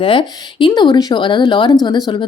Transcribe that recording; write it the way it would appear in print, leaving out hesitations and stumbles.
இந்த ஒரு ஷோ, அதாவது லாரன்ஸ் வந்து சொல்வது.